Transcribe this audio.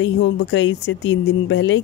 हूँ बकरीद से 3 दिन पहले।